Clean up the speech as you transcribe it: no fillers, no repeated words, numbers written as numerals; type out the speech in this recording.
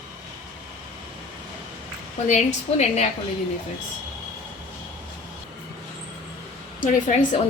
ಒಂದು 8 ಸ್ಪೂನ್ ಎಣ್ಣೆ ಹಾಕ್ಕೊಂಡಿದ್ದೀನಿ ಫ್ರೆಂಡ್ಸ್. ನೋಡಿ ಫ್ರೆಂಡ್ಸ್, ಒಂದು.